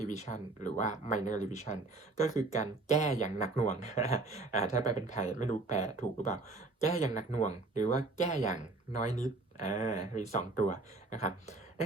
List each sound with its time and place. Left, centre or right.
0.0 s speech: left